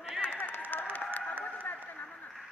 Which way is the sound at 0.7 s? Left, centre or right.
Left.